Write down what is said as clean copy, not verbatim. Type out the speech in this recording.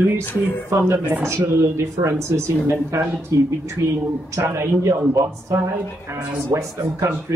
Do you see fundamental differences in mentality between China, India on one side and Western countries?